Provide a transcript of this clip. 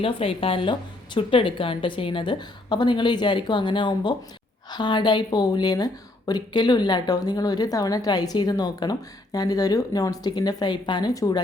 Fry പാനിലോ ചുട്ടെടുക്കുകയാണ് കേട്ടോ ചെയ്യുന്നത്. അപ്പോൾ നിങ്ങൾ വിചാരിക്കും അങ്ങനെ ആകുമ്പോൾ ഹാർഡായി പോവില്ലേന്ന്. ഒരിക്കലും ഇല്ല കേട്ടോ. നിങ്ങൾ ഒരു തവണ ട്രൈ ചെയ്ത് നോക്കണം. ഞാനിതൊരു നോൺ സ്റ്റിക്കിന്റെ ഫ്രൈ പാന് ചൂടാക്കി.